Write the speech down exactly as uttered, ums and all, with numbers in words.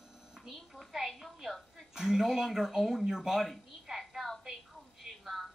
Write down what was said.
您不再拥有自己 You no longer own your body. 你感到被控制吗？